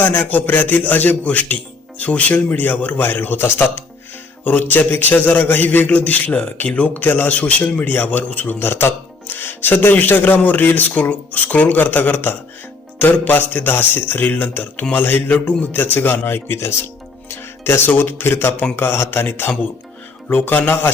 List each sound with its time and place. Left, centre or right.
0.0 s a man's voice: left
3.0 s a man's voice: left
8.5 s a man's voice: left